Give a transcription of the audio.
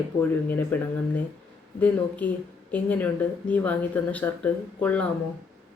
എപ്പോഴും ഇങ്ങനെ പിണങ്ങുന്നേ? ദേ നോക്കി, എങ്ങനെയുണ്ട് നീ വാങ്ങിത്തന്ന ഷർട്ട്? കൊള്ളാമോ?